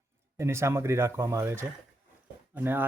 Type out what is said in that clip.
એની સામગ્રી રાખવામાં આવે છે. અને આ.